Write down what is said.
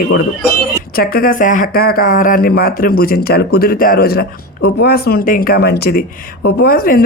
చేయకూడదు. చక్కగా శాకాహారాన్ని మాత్రం భుజించాలి. కుదిరితే ఆ రోజున ఉపవాసం ఉంటే ఇంకా మంచిది. ఉపవాసం ఎందుకు?